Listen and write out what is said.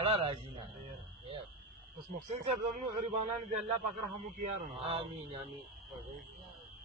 راځي نه. بس محسن صاحب زموږ غریبانان دې الله پاک رحم وکړي یار. آمین آمین.